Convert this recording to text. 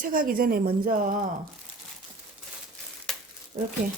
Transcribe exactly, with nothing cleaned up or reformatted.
세척하기 전에 먼저 이렇게.